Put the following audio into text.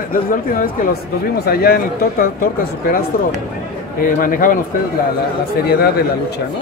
Desde la última vez que los vimos allá en el Torta Superastro, manejaban ustedes la seriedad de la lucha, ¿no?